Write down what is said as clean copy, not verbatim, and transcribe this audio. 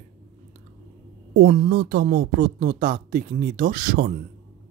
অন্যতম প্রত্নতাত্ত্বিক নিদর্শন।